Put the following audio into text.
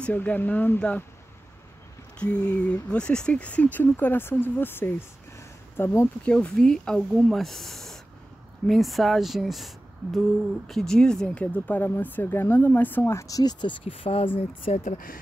Yogananda, que vocês têm que sentir no coração de vocês, tá bom? Porque eu vi algumas mensagens que dizem que é do Paramahansa Yogananda, mas são artistas que fazem, etc.